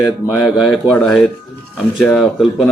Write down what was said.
आहेत, माया गायकवाड आहेत, आमच्या कल्पना.